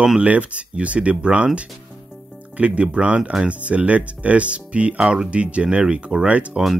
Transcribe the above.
Bottom left, you see the brand. Click the brand and select SPRD generic. All right, on